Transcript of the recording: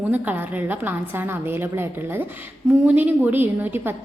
കളറിലുള്ള പ്ലാന്റ്സ് ആണ് അവൈലബിൾ ആയിട്ടുള്ളത്. മൂന്നിനും കൂടി 210.